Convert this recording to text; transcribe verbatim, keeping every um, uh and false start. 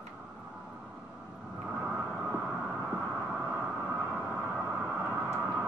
(no speech)